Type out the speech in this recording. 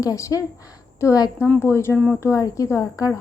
গ্যাসের, তো একদম প্রয়োজন মতো আর কি দরকার।